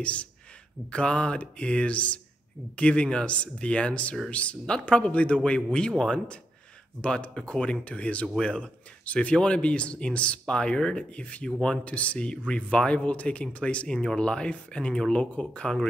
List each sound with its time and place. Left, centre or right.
0.0 s speech: left